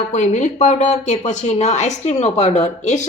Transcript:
કોઈ milk powder કે પછી ન આઈસ્ક્રીમનો પાવડર. એ.